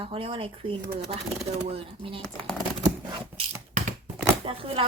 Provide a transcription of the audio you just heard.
เขาเรียกว่าอะไร Queen World ป่ะหรือ Girl World นะไม่แน่ใจ แต่คือเรา